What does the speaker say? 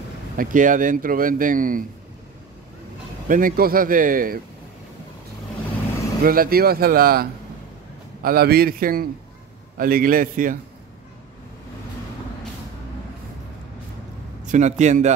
Aquí adentro venden cosas relativas a la Virgen, a la iglesia. Es una tienda.